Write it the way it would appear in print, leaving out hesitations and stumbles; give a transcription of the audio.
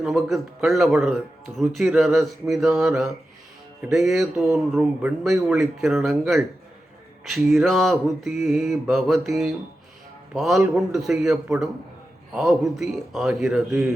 நமக்கு கள்ளப்படுறது. ருச்சிரரஸ்மிதாரா இடையே தோன்றும் வெண்மை ஒளிக்கிரணங்கள் க்ஷீராகுதி பவதி பால் கொண்டு செய்யப்படும் ஆகுதி ஆகிறது.